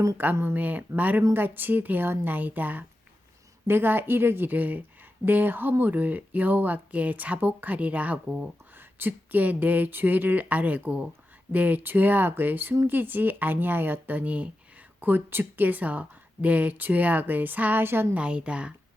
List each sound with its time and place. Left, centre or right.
0.5 s speech: right
8.7 s speech: right
18.1 s speech: centre